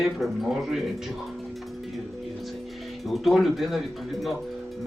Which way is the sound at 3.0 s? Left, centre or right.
Centre.